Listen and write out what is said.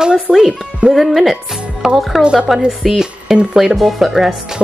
Asleep within minutes, all curled up on his seat, inflatable footrest.